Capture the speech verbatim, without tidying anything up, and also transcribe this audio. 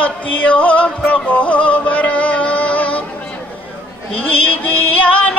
Ti on progovara. Idiano.